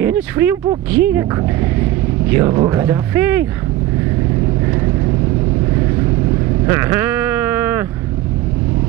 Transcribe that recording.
Menos frio um pouquinho, né? Que a boca tá feia. Aham.